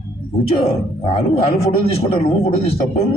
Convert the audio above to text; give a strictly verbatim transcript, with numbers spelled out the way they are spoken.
కూర్చో. వాళ్ళు వాళ్ళు ఫోటోలు తీసుకుంటారు, నువ్వు ఫోటో తీసి తప్పు.